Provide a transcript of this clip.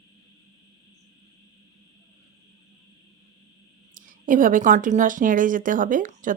এভাবে কন্টিনিউয়াস নেড়ে যেতে হবে।